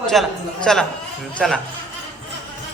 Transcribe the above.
चला चला चला.